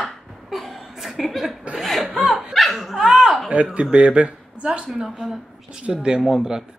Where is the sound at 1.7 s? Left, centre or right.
Centre.